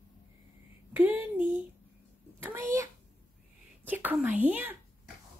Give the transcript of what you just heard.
Günni, komm mal her. Ja, komm mal her.